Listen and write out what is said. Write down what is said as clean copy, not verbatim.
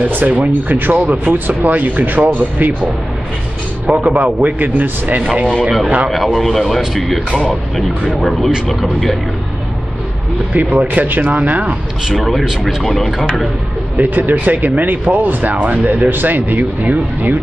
That said, when you control the food supply, you control the people. Talk about wickedness and How long will that last till you get caught? Then you create a revolution, they'll come and get you. The people are catching on now. Sooner or later, somebody's going to uncover it. They're taking many polls now, and they're saying, do you